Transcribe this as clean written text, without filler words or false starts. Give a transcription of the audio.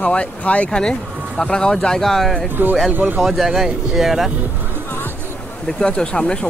খায় এখানে, কাঁকড়া খাওয়ার জায়গা আর একটু অ্যালকোহল খাওয়ার জায়গা এই জায়গাটা দেখতে পাচ্ছ সামনে।